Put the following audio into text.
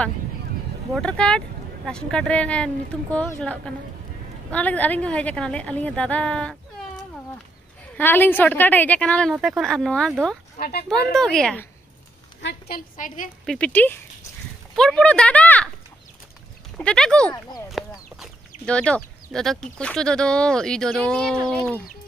Voter card, ration card ᱨᱮ ᱧᱩᱛᱩᱢ ᱠᱚ ᱪᱟᱞᱟᱜ ᱠᱟᱱᱟ᱾ ᱚᱱᱟ ᱞᱟᱹᱜᱤᱫ ᱟᱹᱞᱤᱧ ᱦᱚᱸ ᱦᱮᱡ ᱟᱠᱟᱱᱟᱞᱮ, ᱟᱹᱞᱤᱧ ᱫᱟᱫᱟ, ᱟᱹᱞᱤᱧ ᱥᱚᱨᱴᱠᱟᱴ ᱦᱮᱡ ᱟᱠᱟᱱᱟᱞᱮ ᱱᱚᱛᱮ ᱠᱷᱚᱱ, ᱟᱨ ᱱᱚᱣᱟ ᱫᱚ ᱵᱚᱱᱫᱚ ᱜᱮᱭᱟ᱾ ᱯᱤᱴᱯᱤᱴᱤ ᱯᱩᱲᱯᱩᱲᱩ ᱫᱟᱫᱟ, ᱫᱟᱫᱟ ᱜᱩ᱾ ᱫᱚᱫᱚ, ᱫᱚᱫᱚ ᱠᱤ ᱠᱚᱪᱩ ᱫᱚᱫᱚ, ᱤ ᱫᱚᱫᱚ᱾